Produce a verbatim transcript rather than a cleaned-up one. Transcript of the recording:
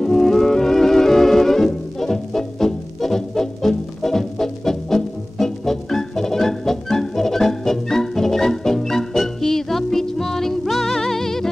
He's up each morning bright.